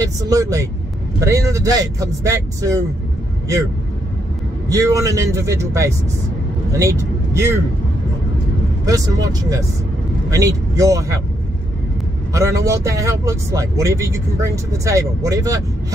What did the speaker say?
Absolutely. But at the end of the day, it comes back to you. You on an individual basis. I need you, person watching this. I need your help. I don't know what that help looks like. Whatever you can bring to the table, whatever.